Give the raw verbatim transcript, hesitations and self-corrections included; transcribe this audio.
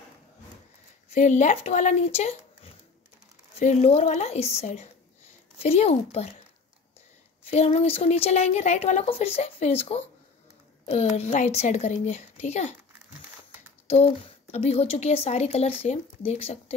फिर लेफ्ट वाला नीचे, फिर लोअर वाला इस साइड, फिर ये ऊपर, फिर हम लोग इसको नीचे लाएंगे राइट वाला को फिर से, फिर इसको राइट साइड करेंगे, ठीक है। तो अभी हो चुकी है सारी कलर सेम, देख सकते।